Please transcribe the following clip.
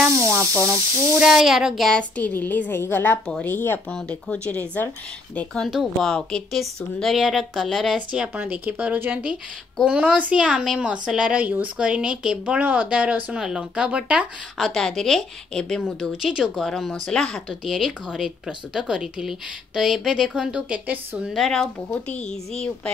ମୁଁ ଆପଣ ପୁରା ୟାର ଗ୍ୟାସ୍ଟି ରିଲିଜ୍ ହେଇଗଲା ପରେ ହିଁ ଆପଣଙ୍କୁ ଦେଖାଉଛି ରେଜଲ୍ଟ। ଦେଖନ୍ତୁ, ୱାଓ, କେତେ ସୁନ୍ଦର ୟାର କଲର୍ ଆସିଛି, ଆପଣ ଦେଖିପାରୁଛନ୍ତି। କୌଣସି ଆମେ ମସଲାର ୟୁଜ୍ କରିନେ, କେବଳ ଅଦା, ରସୁଣ, ଲଙ୍କା ବଟା, ଆଉ ତା ଦେହରେ ଏବେ ମୁଁ ଦେଉଛି ଯେଉଁ ଗରମ ମସଲା ହାତ ତିଆରି ଘରେ ପ୍ରସ୍ତୁତ କରିଥିଲି। ତ ଏବେ ଦେଖନ୍ତୁ କେତେ ସୁନ୍ଦର ଆଉ ବହୁତ ହି ଇଜି ଉପାୟ।